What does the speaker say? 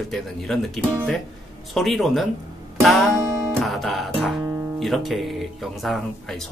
때는 이런 느낌인데 소리로는 따, 다, 다, 다 이렇게 영상, 아니.